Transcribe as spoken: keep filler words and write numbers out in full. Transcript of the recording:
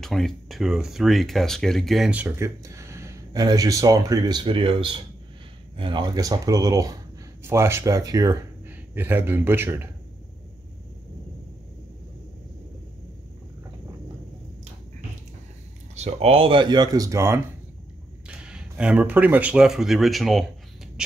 twenty-two oh three cascaded gain circuit. And as you saw in previous videos, and I guess I'll put a little flashback here, it had been butchered. So all that yuck is gone, and we're pretty much left with the original.